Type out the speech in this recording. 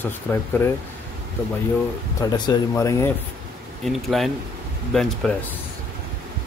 Subscribe करें। तो भाइयों थर्ड एक्सरसाइज मारेंगे incline bench press.